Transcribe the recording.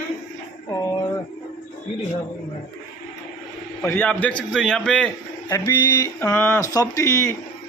और ये आप देख सकते हो यहाँ पे हैप्पी सॉफ्टी।